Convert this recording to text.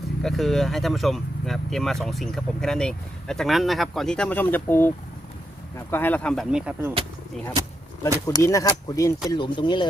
ก็คือให้ท่านผู้ชมนะครับเตรียมมา 2 สิ่งครับผมแค่นั้นเองและจากนั้นนะครับก่อนที่ท่านผู้ชมจะปลูก นะครับก็ให้เราทำแบบนี้ครับท่านผู้ชมนี่ครับเราจะขุดดินนะครับขุดดินเป็นหลุมตรงนี้เลย